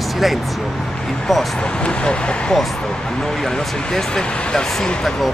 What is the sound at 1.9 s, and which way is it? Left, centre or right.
Speech, left.